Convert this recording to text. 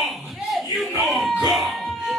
You know a God.